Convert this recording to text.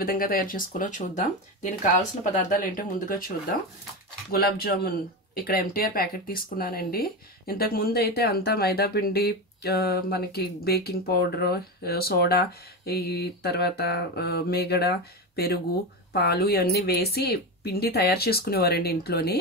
విధంగా తయారు చేసుకోవాలో చూద్దాం. దీనికి కావాల్సిన పదార్థాలు ఏంటో ముందుగా చూద్దాం. గులాబ్ జామున్ ఇక్కడ ఎంటీఆర్ ప్యాకెట్ తీసుకున్నానండి. ఇంతకు ముందు అయితే అంతా మైదా పిండి, మనకి baking powder, soda, ఈ తర్వాత మేగడ, పెరుగు, పాలు ఇవన్నీ వేసి పిండి తయారు చేసుకునేవారండి ఇంట్లోని.